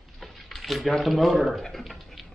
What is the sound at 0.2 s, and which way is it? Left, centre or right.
Speech, centre.